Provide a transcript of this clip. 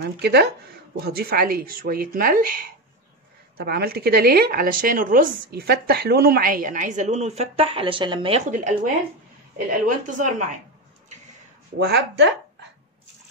تمام كده. وهضيف عليه شوية ملح. طب عملت كده ليه؟ علشان الرز يفتح لونه معايا، أنا عايزه لونه يفتح علشان لما ياخد الألوان تظهر معايا. وهبدأ.